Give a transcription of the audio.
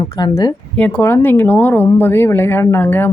உட்காந்து. என் குழந்தைங்களும் ரொம்பவே விளையாடினாங்க.